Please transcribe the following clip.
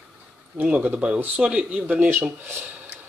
Немного добавил соли и в дальнейшем.